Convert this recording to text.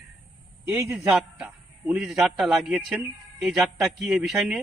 এই যে জাতটা, উনি যে জাতটা লাগিয়েছেন, এই জাতটা কি, এই বিষয় নিয়ে।